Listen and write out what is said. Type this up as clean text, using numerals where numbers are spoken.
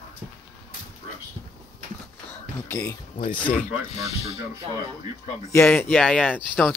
Breast. Okay, let's see. Human bite marks are identifiable. You probably Yeah. It's not.